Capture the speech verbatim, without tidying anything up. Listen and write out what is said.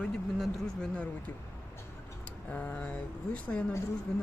Вроде бы на Дружбі народів. Е, Вийшла я на Дружбі.